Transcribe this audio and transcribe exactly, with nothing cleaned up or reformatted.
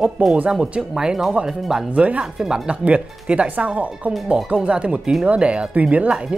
Oppo ra một chiếc máy nó gọi là phiên bản giới hạn, phiên bản đặc biệt, thì tại sao họ không bỏ công ra thêm một tí nữa để tùy biến lại những